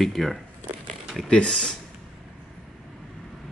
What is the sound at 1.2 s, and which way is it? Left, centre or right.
Speech, centre.